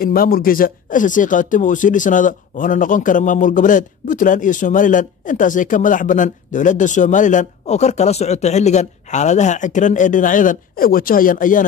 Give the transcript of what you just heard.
In maamulkiisa SSC Khaatumo uu sii dhisnaado, wuxuuna noqon kara maamul goboleed Puntland iyo Somaliland intaasay ka madax bannaan dowladda Somaliland oo kor kala socota xilligan xaaladaha cakiran ee dhinacyadan ay wajahayaan ayaana.